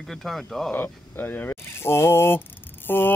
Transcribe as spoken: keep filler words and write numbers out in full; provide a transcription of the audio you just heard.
Good time at dog. Oh, uh, yeah. Oh, oh.